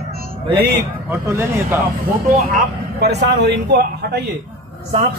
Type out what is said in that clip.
भैया फोटो ले लिए का? फोटो आप परेशान हो, इनको हटाइए। सांप।